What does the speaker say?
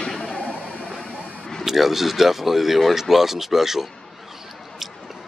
Yeah, this is definitely the Orange Blossom Special.